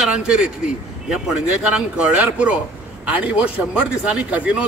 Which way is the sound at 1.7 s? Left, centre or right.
Centre.